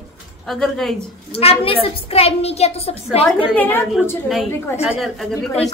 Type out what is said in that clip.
अगर गाइज आपने सब्सक्राइब नहीं किया तो सब्सक्राइब कर लेना। पूछ रहे हो, नहीं, अगर रिक्वेस्ट।